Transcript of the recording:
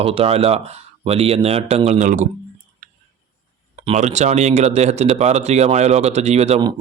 തആല വലിയ നേട്ടങ്ങൾ നൽകും. മറിച്ചാണ് എങ്കിൽ അദ്ദേഹത്തിന്റെ പാരത്രികമായ ലോകത്തെ ജീവിതം